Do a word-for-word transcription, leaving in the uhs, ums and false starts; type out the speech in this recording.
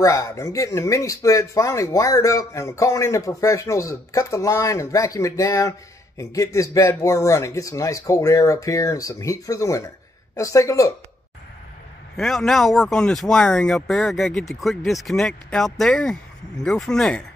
Arrived. I'm getting the mini split finally wired up, and I'm calling in the professionals to cut the line and vacuum it down and get this bad boy running. Get some nice cold air up here and some heat for the winter. Let's take a look. Well, now I'll work on this wiring up there. I gotta get the quick disconnect out there and go from there.